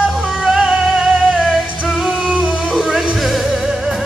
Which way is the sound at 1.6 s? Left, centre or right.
Right.